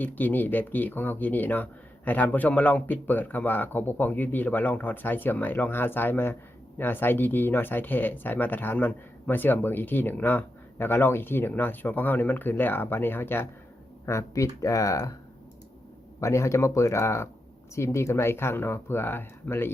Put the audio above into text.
ກີ້ນີ້ ແບບກີ້ຂອງເຮົາກີ້ນີ້เนาะ ให้ท่านผู้ชมมาลองปิดเปิดคำว่าข้อบกพร่อง USB หรือว่าลองถอดสายเชื่อมใหม่ ลองหาสายมา สายดีๆเนาะสายแท้สายมาตรฐานมันมาเชื่อมเบิ่งอีกที่หนึ่งเนาะแล้วก็ลองอีกที่หนึ่งเนาะส่วนของเฮานี่มันขึ้นแล้วบัดนี้เฮาจะ ปิด บัดนี้เฮาจะมาเปิดCMD ขึ้นมาอีกครั้งเนาะเพื่อมันละ